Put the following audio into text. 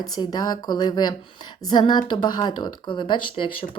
Да, коли ви занадто багато, от коли бачите, якщо